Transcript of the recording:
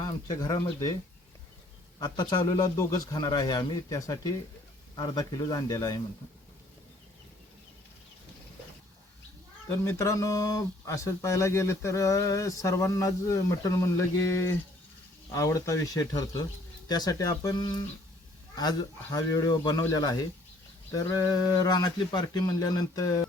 आमच्या घरामध्ये आत्ता चालूला दोघंच खाणार आहे आम्ही, त्यासाठी अर्धा किलो आणलेला आहे म्हणतो. तर मित्रांनो, असं पाहायला गेलं तर सर्वांनाच मटण म्हणलं की आवडता विषय ठरतो, त्यासाठी आपण आज हा व्हिडिओ बनवलेला आहे. तर रानातली पार्टी म्हणल्यानंतर.